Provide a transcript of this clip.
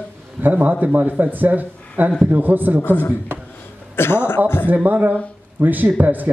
hem hatê marîfet ser en pîlê xo Silo Qiz bî. Ma Ap Silêman ra weşîye pers kerd.